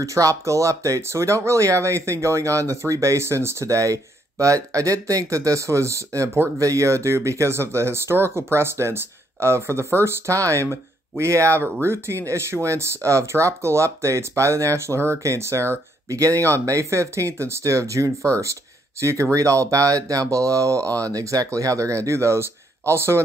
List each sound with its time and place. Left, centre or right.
0.0 s speech: right